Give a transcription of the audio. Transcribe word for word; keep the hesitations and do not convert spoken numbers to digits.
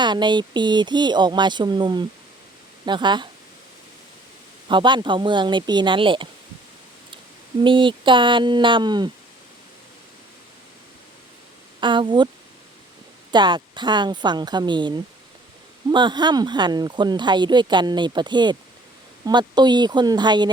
ในปีที่ออกมาชุมนุม นะคะ เผาบ้านเผาเมืองในปีนั้นแหละ มีการนำ อาวุธ จากทางฝั่งเขมร มาห้ำหั่นคนไทยด้วยกันในประเทศ มาตุยคนไทยใน